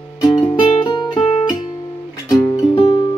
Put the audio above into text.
(no speech)